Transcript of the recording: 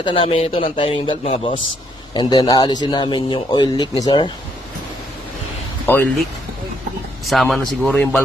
Namin ito ng timing belt, mga boss. And then aalisin namin yung oil leak ni sir. Oil leak. Sama na siguro yung